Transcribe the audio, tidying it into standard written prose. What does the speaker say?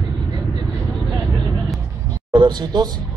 Robercitos.